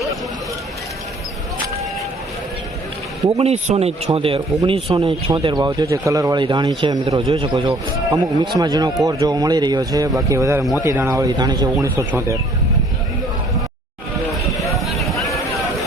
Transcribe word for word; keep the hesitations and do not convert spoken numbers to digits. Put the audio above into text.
ઓગણીસો ને છોતેર, ઓગણીસો ને છોતેર ભાવ થયો છે. કલરવાળી ધાણી છે મિત્રો, જોઈ શકો છો. અમુક મિક્સમાં ઝીણો કોર જોવા મળી રહ્યો છે, બાકી વધારે મોતી દાણાવાળી ધાણી છે. ઓગણીસો છોતેર.